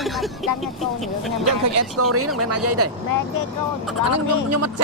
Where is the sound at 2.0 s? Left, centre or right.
Right.